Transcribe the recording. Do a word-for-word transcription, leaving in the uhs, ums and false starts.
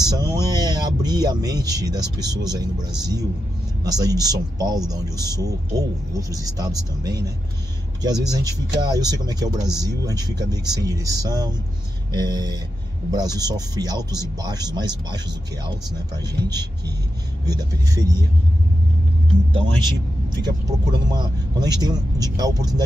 É abrir a mente das pessoas aí no Brasil, na cidade de São Paulo, da onde eu sou, ou em outros estados também, né? Porque às vezes a gente fica, eu sei como é que é o Brasil, a gente fica meio que sem direção, é, o Brasil sofre altos e baixos, mais baixos do que altos, né, pra gente que veio da periferia. Então a gente fica procurando uma... Quando a gente tem a oportunidade